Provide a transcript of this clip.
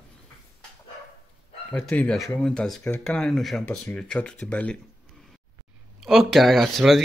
Mettete mi piace, commentate, iscrivetevi al canale e noi ci vediamo al prossimo video. Ciao a tutti belli. Ok ragazzi, praticamente.